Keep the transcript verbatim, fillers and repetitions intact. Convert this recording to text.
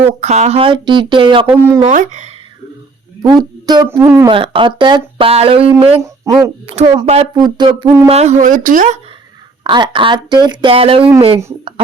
খাওয়া হয়, ঠিক এরকম নয়। পুত্র পূর্ণিমা অর্থাৎ বারোই মে প্রথমবার পুত্র পূর্ণিমা হয়েছিল, আর আজকে তেরোই মে।